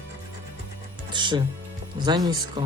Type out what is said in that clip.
3 za nisko.